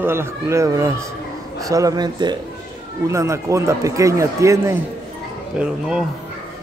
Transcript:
Todas las culebras, solamente una anaconda pequeña tiene, pero no.